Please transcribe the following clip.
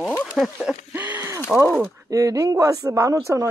어우, 예, 링구아스 15,000원.